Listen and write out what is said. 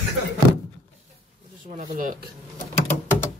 I just want to have a look.